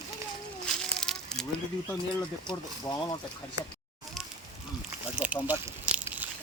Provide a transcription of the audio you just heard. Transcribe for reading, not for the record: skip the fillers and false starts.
నువ్వెందుకు దిగుతావు? నీళ్ళు దిక్కకూడదు, దోమలు ఉంటాయి, కరిసే. పట్టుకో, పంపట్టు.